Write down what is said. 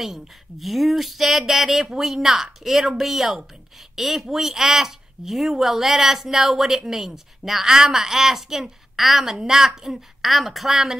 You said that if we knock, it'll be opened. If we ask, you will let us know what it means. Now, I'm a asking, I'm a knocking, I'm a climbing.